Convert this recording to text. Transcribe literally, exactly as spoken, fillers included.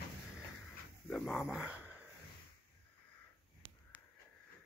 The mama.